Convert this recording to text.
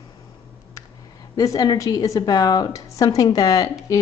This energy is about something that